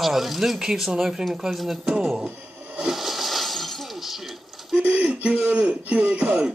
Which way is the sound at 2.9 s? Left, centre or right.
Centre.